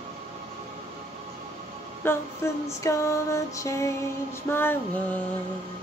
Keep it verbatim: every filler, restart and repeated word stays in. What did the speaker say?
Nothing's gonna change my world.